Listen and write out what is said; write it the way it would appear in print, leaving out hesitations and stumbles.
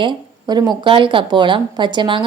ഒരു 3/4 കപ്പോളം പച്ചമാങ്ങ.